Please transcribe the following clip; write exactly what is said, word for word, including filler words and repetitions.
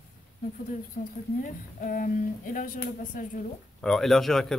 Donc, faudrait s'entretenir. Euh, élargir le passage de l'eau. Alors, élargir à quel